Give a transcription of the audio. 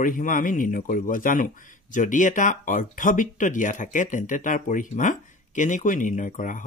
পৰিসীমা আমি নিৰ্ণয় কৰিব জানো। যদি এটা অৰ্ধবৃত্ত দিয়া থাকে, তেন্তে তাৰ পৰিসীমা কেনেকৈ নিৰ্ণয় কৰা হয়?